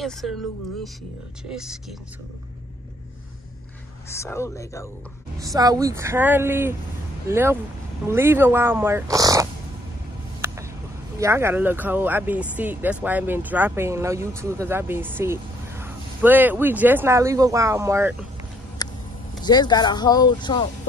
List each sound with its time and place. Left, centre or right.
0.0 s speech: centre
1.5 s speech: centre
4.1 s speech: centre
5.4 s speech: centre
10.4 s vehicle: centre
11.1 s speech: centre
18.8 s a sound: centre
19.4 s speech: centre